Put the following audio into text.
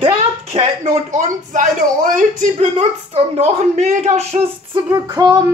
Der hat Ketten und seine Ulti benutzt, um noch einen Megaschuss zu bekommen.